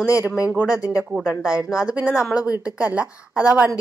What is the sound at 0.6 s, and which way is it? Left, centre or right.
Speech, left.